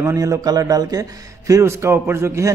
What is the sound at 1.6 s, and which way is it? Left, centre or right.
Speech, right.